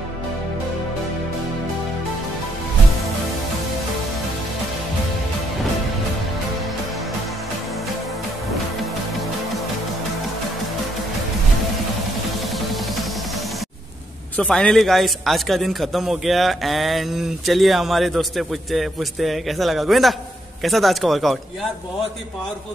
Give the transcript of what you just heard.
So finally guys आज का दिन खत्म हो गया एंड चलिए हमारे दोस्त पूछते हैं कैसा लगा। गोविंदा, कैसा था आज का वर्कआउट? यार बहुत ही पावरफुल।